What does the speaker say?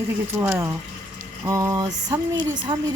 되게 좋아요. 3mm, 4mm.